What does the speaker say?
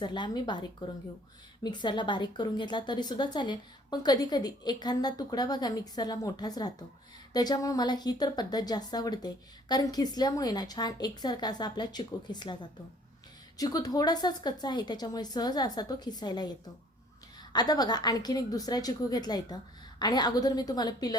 मिक्सरला आम्ही बारीक करून घेऊ. मिक्सरला बारीक करून घेतला तरीसुद्धा चालेल, पण कधी कधी एखादा तुकडा बघा मिक्सरला मोठाच राहतो. त्याच्यामुळे मला ही तर पद्धत जास्त आवडते, कारण खिसल्यामुळे ना छान एकसारखा असा आपला चिकू खिसला जातो. चिकू थोडासाच कच्चा आहे, त्याच्यामुळे सहज असा तो खिसायला येतो. आता बघा आणखीन एक दुसरा चिकू घेतला इथं आणि अगोदर मी तुम्हाला पिलर.